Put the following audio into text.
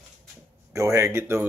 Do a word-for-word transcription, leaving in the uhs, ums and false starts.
Go ahead and get those.